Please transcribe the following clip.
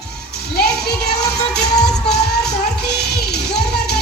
Let's big round of applause for Dharti. જોરદાર.